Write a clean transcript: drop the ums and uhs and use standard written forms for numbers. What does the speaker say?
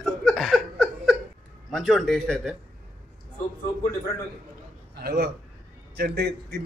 మంచిగా ఉంది టేస్ట్ అయితే. సూప్ కూడా డిఫరెంట్ ఉంది. అగో చంటి.